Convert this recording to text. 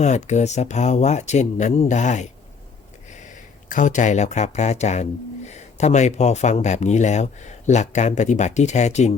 ารถเกิดสภาวะเช่นนั้นได้ เข้าใจแล้วครับพระอาจารย์ ทำไมพอฟังแบบนี้แล้ว หลักการปฏิบัติที่แท้จริง